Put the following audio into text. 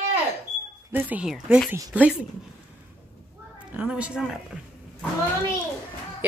Listen here. Listen. Listen. I don't know what she's talking about. Mommy.